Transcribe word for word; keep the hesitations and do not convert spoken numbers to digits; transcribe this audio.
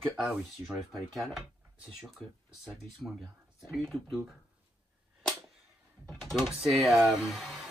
Que, ah oui, si j'enlève pas les cales, c'est sûr que ça glisse moins bien. Salut Toup Toup. Donc c'est euh,